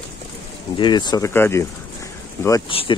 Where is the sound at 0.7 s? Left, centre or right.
Centre.